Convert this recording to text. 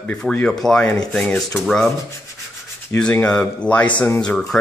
Before you apply anything is to rub using a license or credit.